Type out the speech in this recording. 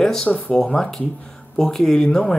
Dessa forma aqui, porque ele não é.